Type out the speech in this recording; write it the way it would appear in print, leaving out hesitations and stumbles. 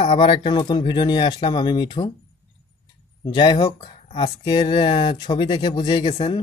আবার একটা নতুন ভিডিও নিয়ে আসলাম, আমি মিঠু। যাই হোক, আজকের ছবি দেখে বুঝেই গেছেন।